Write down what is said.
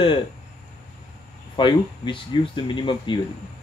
5 which gives the minimum p-value.